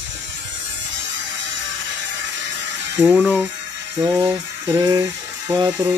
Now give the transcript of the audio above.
1, 2, 3, 4.